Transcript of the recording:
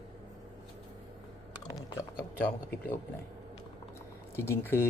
โอ้จอกับจอมันกระพริบเร็วไปหน่อย จริงๆ คือ